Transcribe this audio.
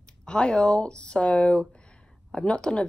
Hi all, so I've not done a